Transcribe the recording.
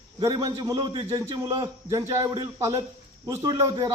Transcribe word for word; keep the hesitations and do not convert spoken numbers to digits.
गरिबांची मुलं होती, ज्यांची मुलं, ज्यांचे आई वडील पालक ऊसतोडले होते.